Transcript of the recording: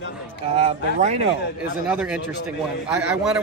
The Rhino is another interesting one. I want to